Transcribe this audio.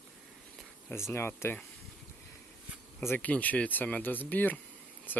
Зняти. Закінчується медозбір. Це